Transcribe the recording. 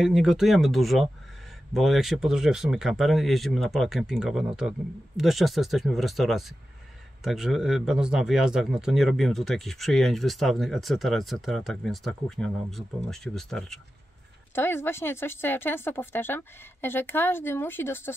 Nie gotujemy dużo, bo jak się podróżuje w sumie kamperem, jeździmy na pola kempingowe, no to dość często jesteśmy w restauracji. Także będąc na wyjazdach, no to nie robimy tutaj jakichś przyjęć wystawnych, etc., etc., tak więc ta kuchnia nam w zupełności wystarcza. To jest właśnie coś, co ja często powtarzam, że każdy musi dostosować.